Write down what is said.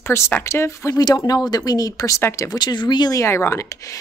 perspective when we don't know that we need perspective, which is really ironic.